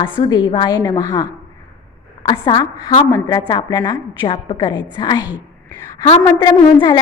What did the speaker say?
वासुदेवाय नमः असा हा मंत्राचा आपल्याला जाप करायचा आहे. हा मंत्र म्हणून झाला.